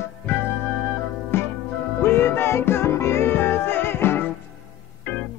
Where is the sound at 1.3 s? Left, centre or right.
Left.